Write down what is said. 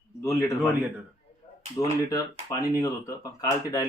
2 litre पाणी. 2 litre. 2 litre पाणी निघत होतं, पण काल ते.